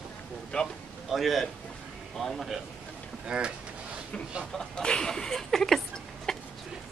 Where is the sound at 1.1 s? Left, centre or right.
Centre.